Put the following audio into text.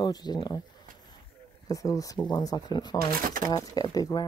Told you, didn't I? Because all the small ones I couldn't find, so I had to get a big round.